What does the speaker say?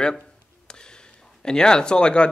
And yeah, that's all I got.